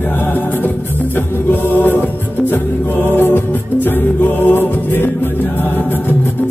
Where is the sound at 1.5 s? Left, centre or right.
Left.